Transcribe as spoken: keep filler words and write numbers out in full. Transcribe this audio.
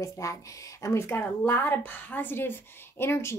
With that. And we've got a lot of positive energy.